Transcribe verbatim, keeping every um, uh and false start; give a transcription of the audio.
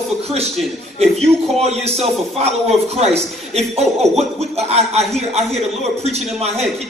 A Christian, if you call yourself a follower of Christ, if oh oh what, what I, I hear I hear the Lord preaching in my head.